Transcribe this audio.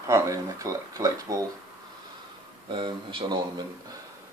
Apparently in a collectible. It's an ornament.